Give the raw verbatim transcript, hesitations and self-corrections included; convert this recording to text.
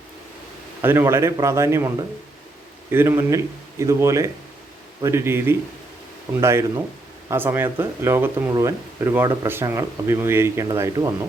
അതിന് വളരെ പ്രാധാന്യമുണ്ട്. ഇതിനു മുന്നിൽ ഇതുപോലെ ഒരു രീതി ഉണ്ടായിരുന്നു. ആ സമയത്ത് ലോകത്ത് മുഴുവൻ ഒരുപാട് പ്രശ്നങ്ങൾ അഭിമുഖീകരിക്കേണ്ടതായിട്ട് വന്നു.